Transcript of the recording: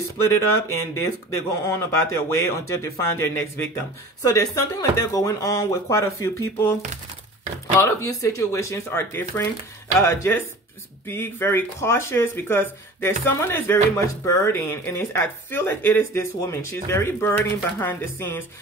Split it up and they go on about their way until they find their next victim. So there's something like that going on with quite a few people. All of your situations are different. Just be very cautious because there's someone that's very much burdened, and I feel like it is this woman. She's very burdened behind the scenes.